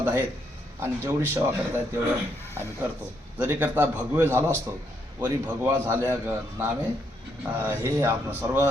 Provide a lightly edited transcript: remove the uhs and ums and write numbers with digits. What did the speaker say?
आहेत आणि जेवढी सेवा करतायत तेवढं आम्ही करतो. जरी करता भगवे झालो असतो, वरी भगवा झाल्या नामे हे आपण सर्व.